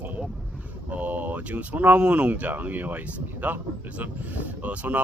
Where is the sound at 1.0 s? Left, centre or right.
Right.